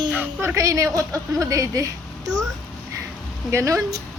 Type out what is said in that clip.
Porke na yung ut-ut mo, Dede. Two. Ganun.